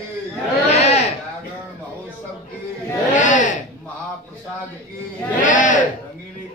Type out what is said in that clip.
जागरण महोत्सव की, महाप्रसाद की, रंगीली।